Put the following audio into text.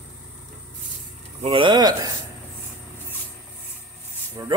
Look at that. We're